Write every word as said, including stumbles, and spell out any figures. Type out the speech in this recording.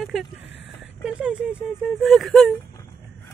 Kul, kul, kul, kul, kul, kul, kul.